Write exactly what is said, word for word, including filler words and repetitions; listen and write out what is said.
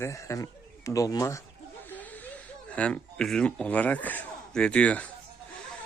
Hem dolma hem üzüm olarak veriyor.